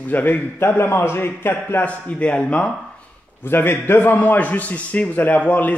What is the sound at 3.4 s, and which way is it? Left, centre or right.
A man's voice, left.